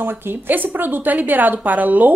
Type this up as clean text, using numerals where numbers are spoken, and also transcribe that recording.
Aqui. Esse produto é liberado para low